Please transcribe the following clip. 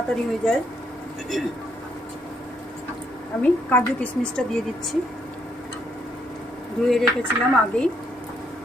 তাড়াতাড়ি হয়ে যায়। আমি কাজু কিশমিশটা দিয়ে দিচ্ছি, ধুয়ে রেখেছিলাম আগেই।